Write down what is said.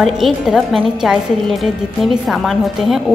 और एक तरफ मैंने चाय से रिलेटेड जितने भी सामान होते हैं वो